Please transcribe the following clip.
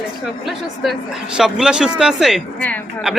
সবগুলো সুস্থ আছে। সবগুলা সুস্থ আছে? হ্যাঁ, ভালো। আপনি।